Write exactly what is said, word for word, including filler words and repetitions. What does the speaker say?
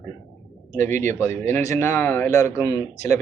இந்த வீடியோ பதிவு என்னென்னு சொன்னால் எல்லாருக்கும் சில.